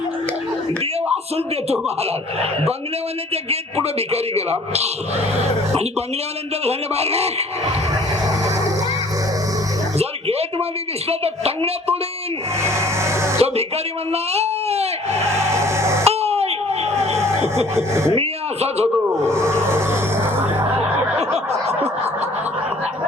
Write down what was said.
देव असंच देतो महाराज. बंगलेवाल्याच्या गेट पुढे भिकारी गेला आणि बंगलेवाल्यांनी त्याला सांगितलं, बाहेर निघ. जर गेट मध्ये दिसलं तर टंगड्या तोडीन. तो भिकारी म्हणला, "I, I, मी असाच होतो."